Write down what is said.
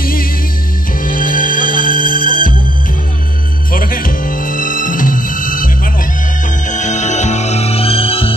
Jorge, mi hermano.